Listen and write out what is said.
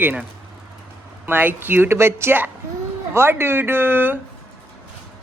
My cute બચ્ચા, what do do?